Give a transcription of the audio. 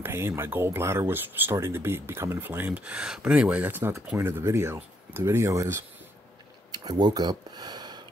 Pain. My gallbladder was starting to become inflamed. But anyway, that's not the point of the video. The video is I woke up.